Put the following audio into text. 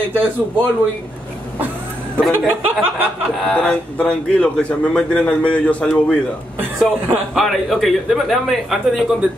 Echar su polvo y... Tranquilo, que si a mí me tiran al medio yo salvo vida. So, ahora, ok, déjame, antes de yo